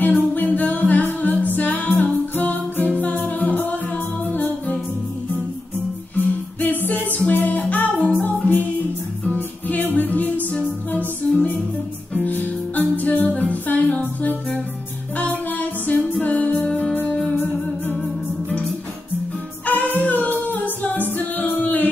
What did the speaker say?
In a window that looks out on Corcovado, oh how lovely. This is where I wanna be, here with you so close to me, until the final flicker of life's ember. I was lost and lonely.